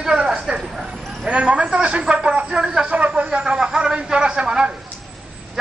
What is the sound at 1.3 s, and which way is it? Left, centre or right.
A man's voice, right.